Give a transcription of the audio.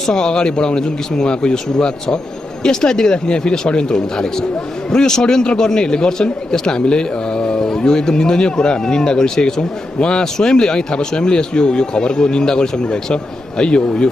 अगाडि बढाउने जुन किसिमको उहाँको यो सुरुवात छ, यसलाई देख्दाखेरि यहाँ फेरि षड्यन्त्र हुन थालेको छ र यो षड्यन्त्र गर्नेहरूले गर्छन्, त्यसलाई हामीले यो एकदम निन्दनीय कुरा हामी निन्दा गरिसकेका छौँ। उहाँ स्वयंले, अनित थापा स्वयंले यो खबरको निन्दा गरिसक्नु भएको छ है। यो।